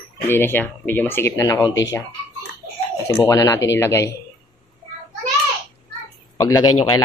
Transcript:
Hindi na siya. Medyo masikip na ng kaunti siya. Subukan na natin ilagay. Paglagay nyo, kailangan